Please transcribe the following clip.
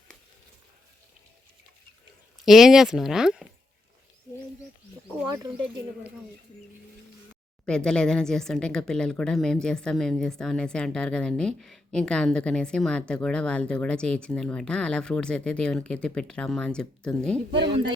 ఏం చేస్తున్నారా? ఎక్కువ వాటర్ ఉంటే దీన్ని పెడదాం. పెద్దలు ఏదైనా చేస్తుంటే ఇంకా పిల్లలు కూడా మేము చేస్తాం మేము చేస్తాం అనేసి అంటారు కదండి. ఇంకా అందుకనేసి మా అత్త కూడా వాళ్ళతో కూడా చేయించిందనమాట. అలా ఫ్రూట్స్ అయితే దేవునికి అయితే పెట్టిరమ్మా అని చెప్తుంది.